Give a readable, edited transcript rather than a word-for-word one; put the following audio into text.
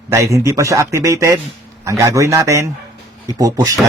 Dahil hindi pa siya activated, ang gagawin natin, ipupush na.